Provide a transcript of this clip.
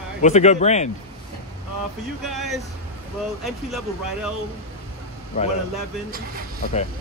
What's a good brand? For you guys, well, entry level Riddell, 111. Okay.